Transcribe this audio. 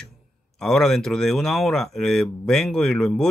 Ahora dentro de una hora vengo y lo embullo.